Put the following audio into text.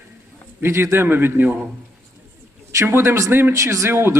відійдемо від Нього. Чи будемо з ним, чи з Іудою?